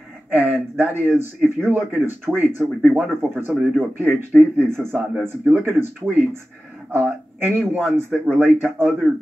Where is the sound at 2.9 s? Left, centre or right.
Right.